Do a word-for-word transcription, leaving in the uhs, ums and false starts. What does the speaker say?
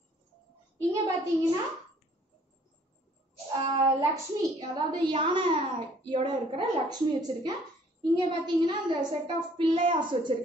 இங்கே பார்த்தீங்கன்னா லக்ஷ்மி, அதாவது யானையோட இருக்கிற லக்ஷ்மி வச்சுருக்கேன். இங்கே பார்த்தீங்கன்னா இந்த செட் ஆஃப் பிள்ளையார்ஸ் வச்சுருக்கேன்.